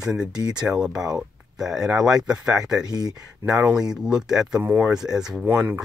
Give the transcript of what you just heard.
Into detail about that. And I like the fact that he not only looked at the Moors as one